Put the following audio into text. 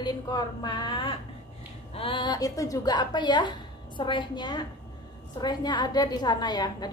Korma. Itu juga apa ya, serehnya ada di sana ya, nggak.